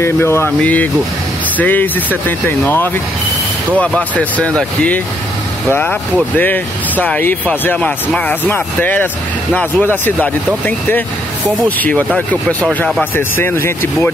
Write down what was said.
Meu amigo, 6,79. Tô abastecendo aqui para poder sair fazer as matérias nas ruas da cidade. Então tem que ter combustível, tá? Que o pessoal já abastecendo, gente boa.